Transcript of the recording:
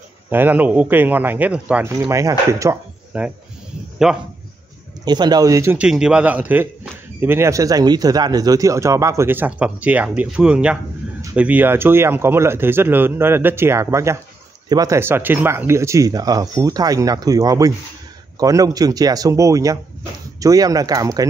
Đấy là nổ ok ngon lành hết rồi, toàn những cái máy hàng tuyển chọn. Đấy. Rồi. Cái phần đầu thì chương trình thì bao giờ cũng thế. Thì bên em sẽ dành một ít thời gian để giới thiệu cho bác về cái sản phẩm chè của địa phương nhá. Bởi vì chỗ em có một lợi thế rất lớn, đó là đất chè của bác nhá. Thì bác thể search trên mạng địa chỉ là ở Phú Thành, Lạc Thủy, Hòa Bình, có nông trường chè Sông Bôi nhá. Chỗ em là cả một cái.